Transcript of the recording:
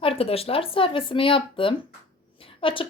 Arkadaşlar, servisimi yaptım. Açık.